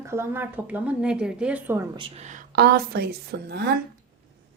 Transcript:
Kalanlar toplamı nedir diye sormuş. A sayısının